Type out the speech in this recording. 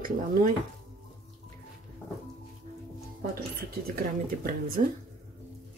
La noi 400 de grame de brânză.